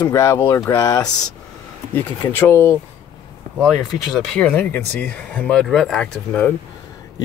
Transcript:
Some gravel or grass. You can control a lot of your features up here, and there you can see mud rut active mode.